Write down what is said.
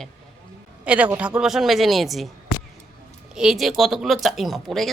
এই দেখো ঠাকুর বাসন মেজে নিয়েছি। এই যে কতগুলো ইমা পড়ে গেছে।